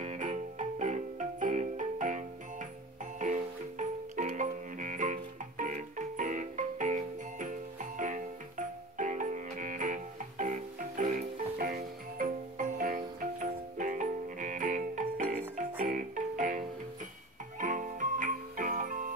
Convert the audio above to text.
(no speech)